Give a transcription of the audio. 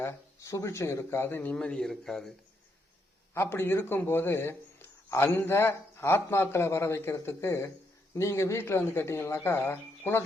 சுபிட்சம் இருக்காது, நிம்மதி இருக்காது. அப்படி இருக்கும்போது அந்த ஆத்மாக்களை வர வைக்கிறதுக்கு நீங்கள் வீட்டில் வந்து கேட்டீங்கன்னாக்கா குல